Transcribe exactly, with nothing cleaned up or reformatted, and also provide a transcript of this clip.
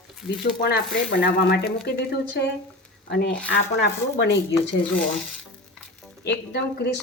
બીજું પણ આપણે બનાવવા માટે મૂકી દીધું છે અને આ પણ આપણું બની ગયું છે. જુઓ, એકદમ ક્રિસ્પી.